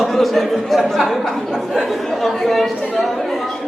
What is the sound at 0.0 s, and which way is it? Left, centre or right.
A man's voice, centre.